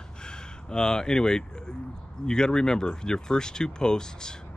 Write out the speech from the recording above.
Anyway, you got to remember your first two posts.